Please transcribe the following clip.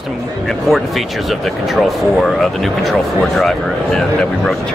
Important features of the Control4, of the new Control4 driver that we wrote in